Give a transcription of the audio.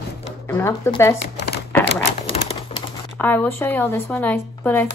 I'm not the best at wrapping. I will show y'all this one, but I